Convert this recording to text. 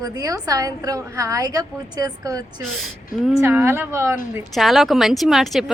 ఉదయం సాయంత్రం హాయిగా పూజ చేసుకోవచ్చు. చాలా బాగుంది. చాలా ఒక మంచి మాట చెప్పారు.